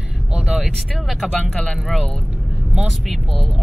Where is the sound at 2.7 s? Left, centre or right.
Centre.